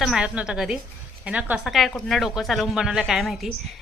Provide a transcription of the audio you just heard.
तर माहीत नव्हतं कधी. यांना कसं काय कुठनं डोकं चालवून बनवलं काय माहिती.